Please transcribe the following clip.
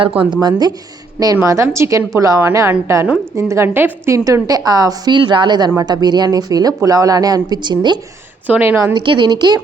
కొంతమంది. నేను మాత్రం చికెన్ పులావ్ అని అంటాను, ఎందుకంటే తింటుంటే ఆ ఫీల్ రాలేదనమాట, బిర్యానీ ఫీల్ పులావ్లానే అనిపించింది. సో నేను అందుకే దీనికి.